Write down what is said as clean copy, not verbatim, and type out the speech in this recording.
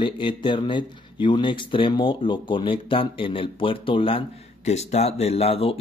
Ethernet y un extremo lo conectan en el puerto LAN que está del lado